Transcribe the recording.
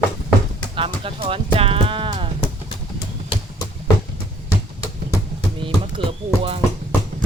ตำกระท้อนจ้า มีมะเขือพวง